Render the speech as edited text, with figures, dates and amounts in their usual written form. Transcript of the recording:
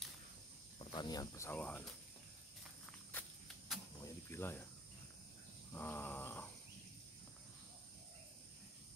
Pertanian, persawahan. Semuanya dipilah ya. Nah.